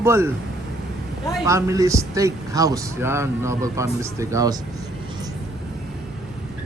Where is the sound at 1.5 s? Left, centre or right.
Centre.